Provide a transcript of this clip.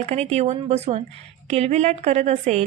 बाल्कनीत येऊन बसून किलबिलाट करत असेल.